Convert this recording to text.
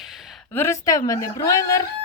Виросте в мене бройлер.